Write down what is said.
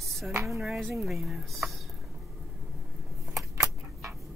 Sun, Moon, Rising, Venus.